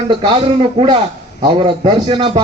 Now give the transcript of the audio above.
ಕಾದ್ರೂ ಕೂಡ ಅವರ ದರ್ಶನ.